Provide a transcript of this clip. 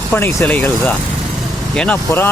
கற்பனை சிலைகள் தான். ஏன்னா